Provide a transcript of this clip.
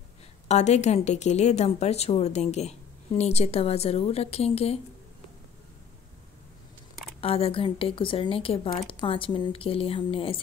आधे घंटे के लिए दम पर छोड़ देंगे। नीचे तवा ज़रूर रखेंगे। आधा घंटे गुजरने के बाद 5 मिनट के लिए हमने ऐसे।